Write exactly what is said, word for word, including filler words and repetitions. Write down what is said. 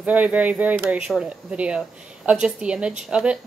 Very, very, very, very short video of just the image of it.